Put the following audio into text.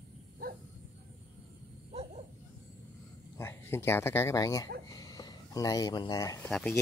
Rồi, xin chào tất cả các bạn nha. Hôm nay mình làm video.